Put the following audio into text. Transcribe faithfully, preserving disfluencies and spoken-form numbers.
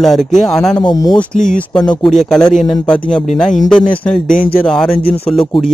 இருக்கு. ஆனால் நம்ம மோஸ்ட்லி யூஸ் பண்ணக்கூடிய கலர் என்னன்னு பார்த்தீங்க அப்படின்னா இன்டர்நேஷ்னல் டேஞ்சர் ஆரஞ்சுன்னு சொல்லக்கூடிய.